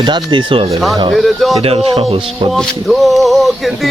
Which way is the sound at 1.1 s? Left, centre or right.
Centre.